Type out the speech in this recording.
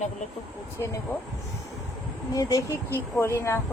এগুলো একটু গুছিয়ে নেব, নিয়ে দেখি কি করি না।